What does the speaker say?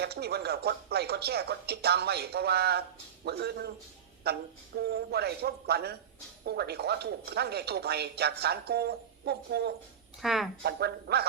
FC เพิ่นก็กดไลค์กดแชร์กดติดตามไว้เพราะว่ามื้ออื่นกันปู่บ่ได้ความฝันปู่ก็สิขอธูปทั้งเลขธูปให้จากศาลปู่ภูมิปู่ ค่ะ คันเพิ่นมา